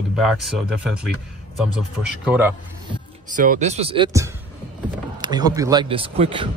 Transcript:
The back, so definitely thumbs up for Škoda. So this was it. I hope you liked this quick